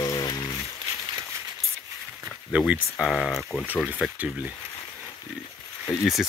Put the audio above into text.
The weeds are controlled effectively. You see.